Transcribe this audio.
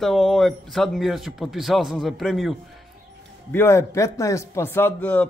Ovo je, sad mi je, potpisao sam za premiju, bila je 15, pa sad.